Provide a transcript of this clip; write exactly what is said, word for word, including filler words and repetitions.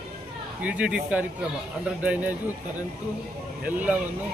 E G D ಕಾರ್ಯಕ್ರಮ, under drainage, current ಎಲ್ಲವನ್ನು.